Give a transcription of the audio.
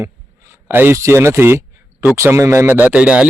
આયુષ્ય નથી. ટૂંક સમયમાં એમાં દાંતરડા હાલી.